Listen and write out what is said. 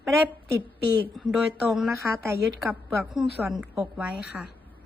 ไม่ได้ติดปีกโดยตรงนะคะ แต่ยึดกับเปลือกหุ้มส่วนอกไว้ค่ะ